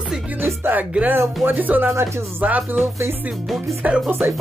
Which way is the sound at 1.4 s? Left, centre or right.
Right.